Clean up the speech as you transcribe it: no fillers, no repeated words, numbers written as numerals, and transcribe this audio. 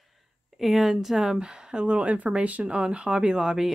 And a little information on Hobby Lobby.